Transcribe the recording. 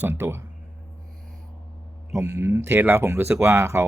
ส่วนตัว ผม test แล้วผมรู้สึกว่าเขา